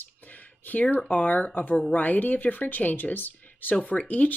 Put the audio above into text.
Here are a variety of different changes. So for each